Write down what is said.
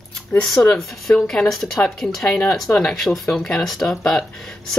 This sort of film canister type container. It's not an actual film canister, but